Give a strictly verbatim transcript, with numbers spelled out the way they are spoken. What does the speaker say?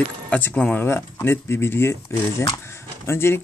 Açıklamada net bir bilgi vereceğim. Öncelikle.